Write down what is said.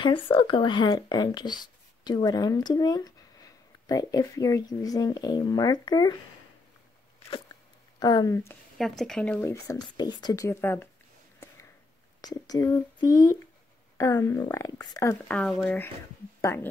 Pencil, go ahead and just do what I'm doing. But if you're using a marker, you have to kind of leave some space to do the legs of our bunny.